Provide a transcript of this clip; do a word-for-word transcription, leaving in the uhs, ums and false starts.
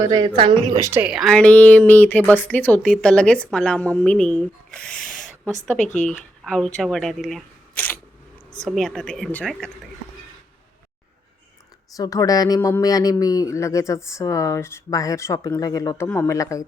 बरं आहे, चांगली गोष्ट आहे. आणि मी इथे बसलीच होती तर लगेच मला मम्मीने मस्तपैकी आळूच्या वड्या दिल्या. सो मी आता ते एन्जॉय करते. सो थोड्या वेळाने मम्मी आणि मी लगेचच अ, बाहेर शॉपिंगला गेलो होतो. मम्मीला काही.